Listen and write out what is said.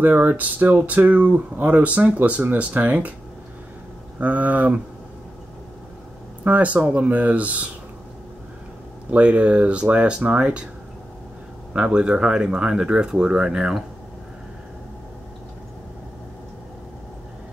There are still two Otocinclus in this tank. I saw them as late as last night. I believe they're hiding behind the driftwood right now.